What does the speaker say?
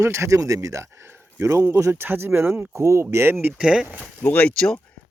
찾으면 됩니다. 이런 곳을 찾으면은 그 맨 밑에 뭐가 있죠?